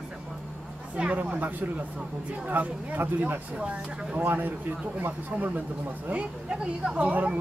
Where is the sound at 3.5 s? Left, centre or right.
Centre.